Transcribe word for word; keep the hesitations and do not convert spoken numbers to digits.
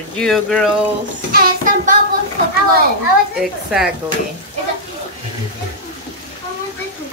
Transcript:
You girls. And some bubbles for blow. Exactly.